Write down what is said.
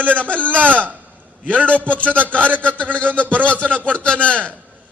ನಮ್ಮೆಲ್ಲ ಎರಡು ಪಕ್ಷದ ಕಾರ್ಯಕರ್ತಗಳಿಗೆ ಒಂದು ಭರವಸೆನ ಕೊಡ್ತೇನೆ.